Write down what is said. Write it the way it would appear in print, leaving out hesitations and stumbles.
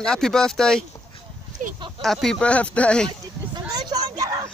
Happy birthday. Happy birthday. I'm gonna try and get.